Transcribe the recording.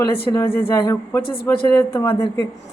বলেছিল যে যাই হোক 25 বছরের তোমাদেরকে।